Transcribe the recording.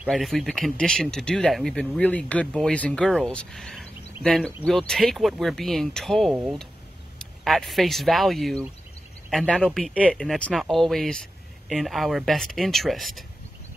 Right? If we've been conditioned to do that and we've been really good boys and girls, then we'll take what we're being told at face value, and that'll be it. And that's not always in our best interest.